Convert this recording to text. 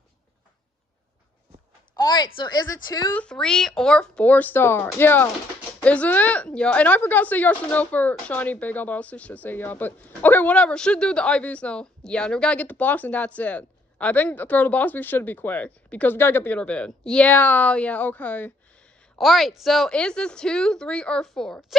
Alright, so is it 2, 3, or 4 star? Yeah. Is it? Yeah, and I forgot to say yes or no for shiny Bagon, but I also should say yeah, but okay, whatever. Should do the IVs now. Yeah, and we gotta get the box and that's it. I think throw the box we should be quick because we gotta get the inner bid. Yeah, okay. Alright, so is this 2, 3, or 4?